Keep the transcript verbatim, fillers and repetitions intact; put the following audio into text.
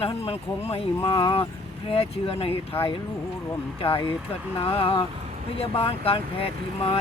นั้นมันคงไม่มา แพร่เชื้อในไทยรู้ร่วมใจเถิดนา พยาบาลการแพทย์ที่มา